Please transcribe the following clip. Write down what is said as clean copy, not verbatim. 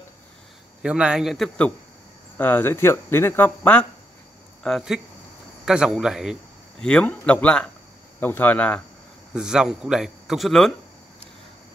Thì hôm nay anh Nguyễn tiếp tục giới thiệu đến các bác thích các dòng cục đẩy hiếm, độc lạ, đồng thời là dòng cục đẩy công suất lớn.